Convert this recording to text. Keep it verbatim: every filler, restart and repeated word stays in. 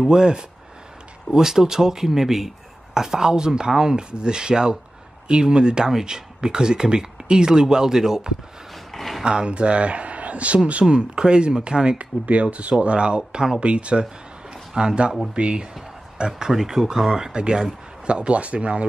Worth. We're still talking maybe a thousand pound for this shell, even with the damage, because it can be easily welded up, and uh, some some crazy mechanic would be able to sort that out, panel beater, and that would be a pretty cool car again. That will blast him round the